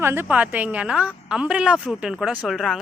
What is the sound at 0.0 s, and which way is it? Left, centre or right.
Speech, right.